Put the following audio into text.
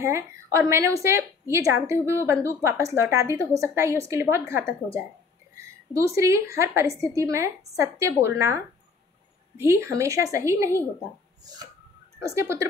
हैं और मैंने उसे ये जानते हुए भी वो बंदूक वापस लौटा दी, तो हो सकता है ये उसके लिए बहुत घातक हो जाए। दूसरी, हर परिस्थिति में सत्य बोलना भी हमेशा सही नहीं होता। उसके पुत्र।